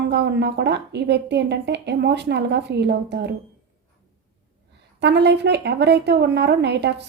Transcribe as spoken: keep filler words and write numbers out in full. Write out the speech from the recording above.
ఉన్నా కూడా ఈ వ్యక్తి ఏంటంటే ఎమోషనల్గా ఫీల్ అవుతారు. తన లైఫ్లో ఎవరైతే ఉన్నారో నైట్ ఆఫ్.